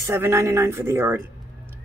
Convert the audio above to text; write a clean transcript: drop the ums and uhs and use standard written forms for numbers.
$7.99 for the yard.